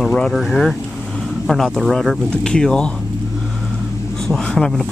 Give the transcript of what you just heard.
The rudder here, or not the rudder, but the keel. So, and I'm going to